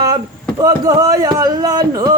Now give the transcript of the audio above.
ও গো আল্লাহ।